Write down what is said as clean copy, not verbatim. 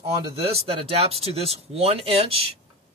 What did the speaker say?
Onto this that adapts to this 1 inch.